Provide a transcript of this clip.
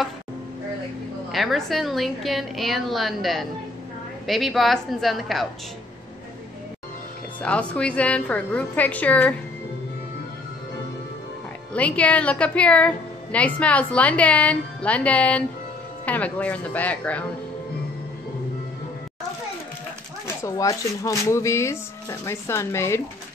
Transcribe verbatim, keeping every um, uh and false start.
Emerson, Lincoln, and London. Baby Boston's on the couch. Okay, so I'll squeeze in for a group picture. All right, Lincoln, look up here. Nice smiles. London, London. It's kind of a glare in the background. Also watching home movies that my son made.